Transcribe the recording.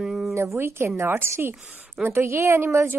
we can not see. तो ये animals जो